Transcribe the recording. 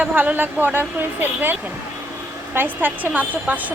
ভালো লাগবে অর্ডার করে ফেলবেন। প্রাইস থাকছে মাত্র 500।